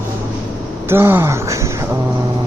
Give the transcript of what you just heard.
Так.